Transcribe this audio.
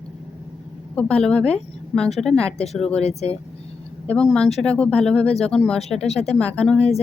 খুব ভালোভাবে মাংসটা নাড়তে শুরু করেছে এবং মাংসটা খুব ভালোভাবে যখন মশলাটার সাথে মাখানো হয়ে যায়।